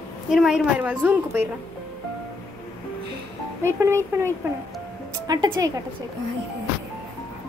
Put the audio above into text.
இருமா இருமா இருமா, ஜூமுக்கு போயிடுறேன். வெயிட் பண்ணு வெயிட் பண்ணு வெயிட் பண்ணு. அட்டச்சேக் அட்டச்சேக்.